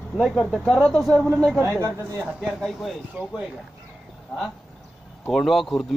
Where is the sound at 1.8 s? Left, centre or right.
Right.